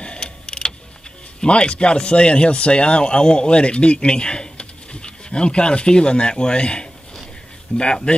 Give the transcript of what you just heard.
Mike's got a saying, he'll say, I won't let it beat me. I'm kind of feeling that way about this.